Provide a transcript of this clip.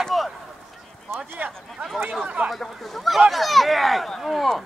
Молодец! Эй! Ну!